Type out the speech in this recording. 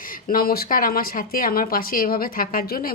নমস্কার, আমার সাথে আমার পাশে এভাবে থাকার জন্য।